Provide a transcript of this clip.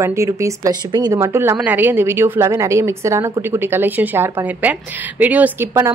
20 rupees plus shipping. இது மட்டும் இல்லாமல் நிறைய இந்த வீடியோ ஃபுல்லாகவே நிறைய மிக்சடான குட்டி குட்டி கலெக்ஷன் ஷேர் பண்ணியிருப்பேன். வீடியோ ஸ்கிப் பண்ணாமல்.